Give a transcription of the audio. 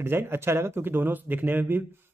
Design अच्छा लगा, क्योंकि दोनों दिखने में भी।